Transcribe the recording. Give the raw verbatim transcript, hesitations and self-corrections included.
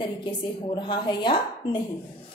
तरीके से हो रहा है या नहीं।